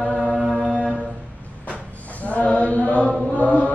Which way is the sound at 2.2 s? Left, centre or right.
Left.